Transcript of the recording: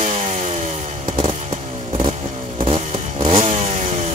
(no speech)